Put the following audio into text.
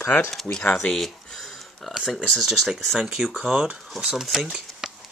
Pad, we have a, I think this is just like a thank you card or something.